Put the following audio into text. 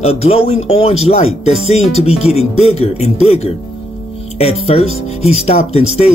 A glowing orange light that seemed to be getting bigger and bigger. At first, he stopped and stared.